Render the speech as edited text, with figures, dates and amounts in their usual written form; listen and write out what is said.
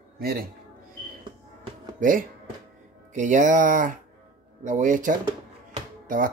Miren. ¿Ve? Que ya la voy a echar. Está